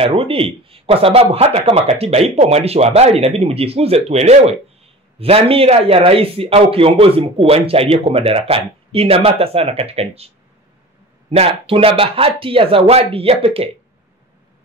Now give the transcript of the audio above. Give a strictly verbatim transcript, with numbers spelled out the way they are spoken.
Arudi? Kwa sababu hata kama katiba ipo, mwandishi wa habari, inabidi mjifunze, tuelewe dhamira ya rais au kiongozi mkuu wa nchi aliyeko madarakani ina mata sana katika nchi, na tuna bahati ya zawadi ya pekee.